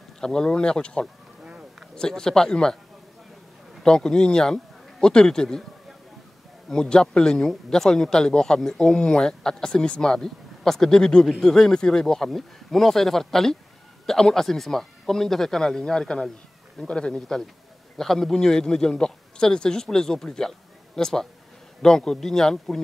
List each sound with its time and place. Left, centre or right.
0.2 s speech: centre
3.8 s speech: centre
6.7 s speech: centre
17.9 s speech: centre